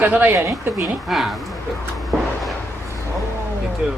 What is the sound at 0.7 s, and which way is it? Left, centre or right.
Speech, centre.